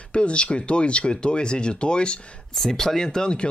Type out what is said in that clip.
pelos escritores, escritoras e editoras, sempre salientando que